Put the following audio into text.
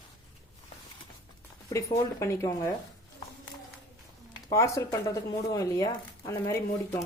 இப்படி ஃபோல்டு பண்ணிக்கோங்க. பார்சல் பண்ணுறதுக்கு மூடுவோம் இல்லையா, அந்த மாதிரி மூடிக்கோங்க.